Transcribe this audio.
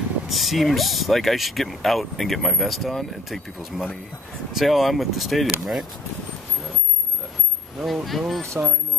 It seems like I should get out and get my vest on and take people's money. Say, oh, I'm with the stadium, right? No, no sign, no.